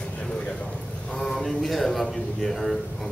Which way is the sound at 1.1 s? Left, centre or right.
Centre.